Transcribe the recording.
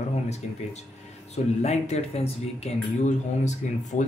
Home screen page. So like that friends, we can use home screen full.